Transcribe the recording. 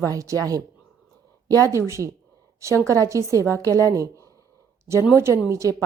व्हायची आहे. या दिवशी शंकराची सेवा केल्याने जन्मोजन्मीचे.